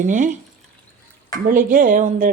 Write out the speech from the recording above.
ಬೆಳಿಗ್ಗೆ ಒಂದು.